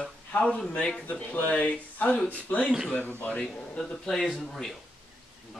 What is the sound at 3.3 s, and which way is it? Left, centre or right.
Speech, centre.